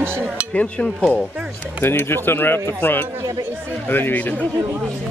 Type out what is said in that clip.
Pinch and pull. Then you just unwrap the front, and then you eat it.